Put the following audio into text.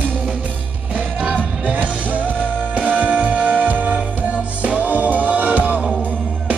And I never felt so alone.